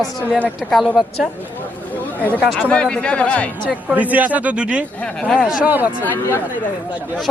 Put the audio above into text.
Australian একটা কালো বাচ্চা, এই যে কাস্টমাররা দেখতে পাচ্ছেন, চেক করে নিচ্ছে। আছে তো দুটি? হ্যাঁ, সব আছে।